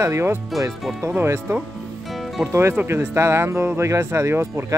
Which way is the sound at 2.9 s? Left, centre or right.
Right.